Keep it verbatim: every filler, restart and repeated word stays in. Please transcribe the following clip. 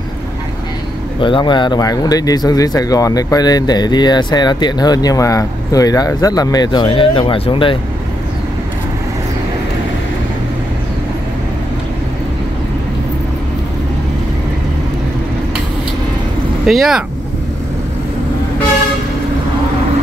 Rồi xong là Đồng Hải cũng định đi xuống dưới Sài Gòn để quay lên để đi xe nó tiện hơn, nhưng mà người đã rất là mệt rồi nên Đồng Hải xuống đây. Đi nhá.